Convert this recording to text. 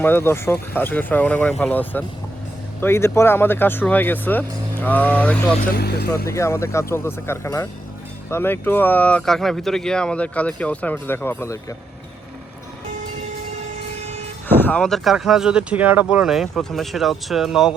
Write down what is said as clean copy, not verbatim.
আমাদের দর্শক, আশা করি সবাই অনেক অনেক ভালো আছেন। তো ঈদের পরে আমাদের কাজ শুরু হয়ে গেছে। দেখতে পাচ্ছেন পিছনের দিকে আমাদের কাজ চলতেছে কারখানায়। তো আমি একটু কারখানার ভিতরে গিয়ে আমাদের কাজের কি অবস্থা আমি একটু দেখাবো আপনাদেরকে। আমাদের কারখানার যদি ঠিকানাটা বলে নেই প্রথমে, সেটা হচ্ছে নওগাঁ।